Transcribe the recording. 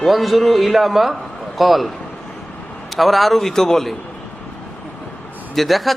ওয়ানজুরু ইলামা call. আবার আরবি তো বলে যে দেখা।